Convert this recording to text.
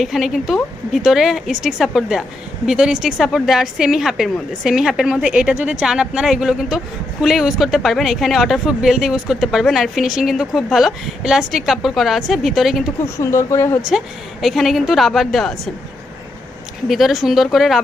এখানে কিন্তু ভিতরে স্টিক সাপোর্ট দেওয়া, ভিতরে স্টিক সাপোর্ট দেওয়ার সেমি হাফের মধ্যে এটা যদি চান আপনারা, এগুলো কিন্তু খুলে ইউজ করতে পারবেন। এখানে ওয়াটারপ্রুফ বেল দিয়ে ইউজ করতে পারবেন। আর ফিনিশিং কিন্তু খুব ভালো, ইলাস্টিক কাপড় করা আছে। ভিতরে কিন্তু খুব সুন্দর করে হচ্ছে এখানে কিন্তু রাবার দেওয়া আছে, ভিতরে সুন্দর করে।